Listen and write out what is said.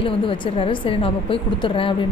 வந்து வச்சிடுறாரு. சரி நான் போய் கொடுத்துட்றேன் அப்படின்னு.